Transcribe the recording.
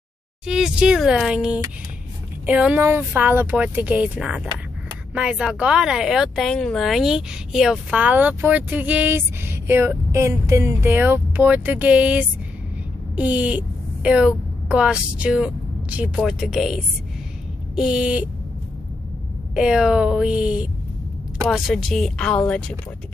Antes de Learning, eu não falo português nada. Mas agora eu tenho Learning e eu falo português, eu entendeu português e eu gosto de português. E eu gosto de aula de português.